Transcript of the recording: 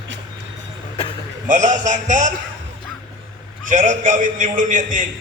मला सांगतात शरद गावित निवडून येतील.